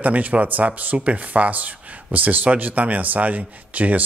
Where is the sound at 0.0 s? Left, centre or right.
Right.